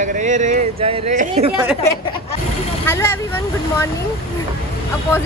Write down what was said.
रे रे जय रे। Hello everyone, good morning.